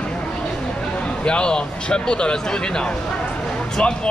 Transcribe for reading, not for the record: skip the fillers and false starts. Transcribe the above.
条哦，全部的人注意听好，全部。